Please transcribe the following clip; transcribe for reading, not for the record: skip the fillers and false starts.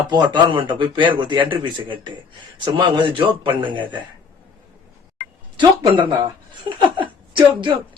போ, டோர்னமெண்ட்டை போய் பேர் கொடுத்து என்ட்ரி ஃபீஸ் கட்டு. சும்மா அங்க வந்து ஜோக் பண்ணுங்க. அதை ஜோக் பண்றேனா? Joke joke.